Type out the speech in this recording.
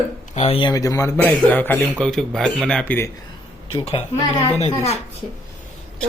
હા, અહીંયા મેં જમવાનું બનાવી દીધું. હવે ખાલી હું કહું છું કે ભાત મને આપી દે, ચોખા એટલે હું મારા હાથ બનાવી દઈશ. ખરાબ છે.